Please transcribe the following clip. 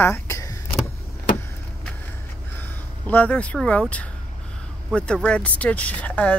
Back. Leather throughout with the red stitch as